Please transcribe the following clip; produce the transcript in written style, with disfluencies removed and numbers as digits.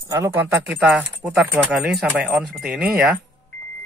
Lalu kontak kita putar dua kali sampai on seperti ini ya.